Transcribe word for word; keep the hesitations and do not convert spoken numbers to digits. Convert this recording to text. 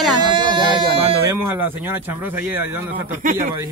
Cuando vemos a la señora Chambrosa ahí ayudando a hacer tortillas,